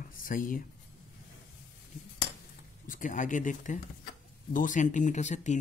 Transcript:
सही है। उसके आगे देखते हैं 2 सेंटीमीटर से 3।